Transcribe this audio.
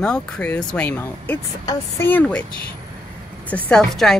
Cruise Waymo. It's a sandwich. It's a self-driving.